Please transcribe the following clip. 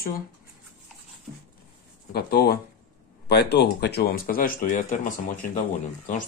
Все. Готово. По итогу хочу вам сказать, что я термосом очень доволен, потому что